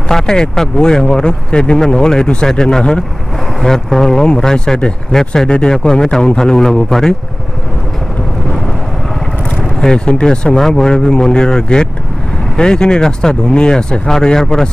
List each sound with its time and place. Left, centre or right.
0.1 s speech: centre
9.6 s speech: centre